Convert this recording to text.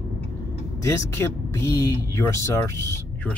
This could be your source.